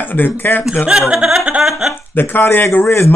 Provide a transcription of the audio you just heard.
The cardiac arrest.